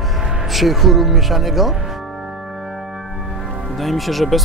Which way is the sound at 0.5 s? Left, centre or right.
Centre.